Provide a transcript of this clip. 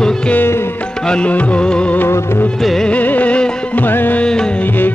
के अनुरोध पे मैं ये।